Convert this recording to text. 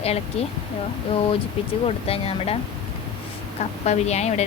ഇളക്കി യോജിപ്പിച്ച് കൊടുത്തു കഴിഞ്ഞാൽ നമ്മുടെ കപ്പ ബിരിയാണി ഇവിടെ.